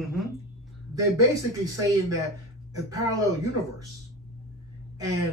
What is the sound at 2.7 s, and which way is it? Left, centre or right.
Speech, centre.